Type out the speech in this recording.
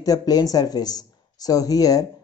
The plane surface. So here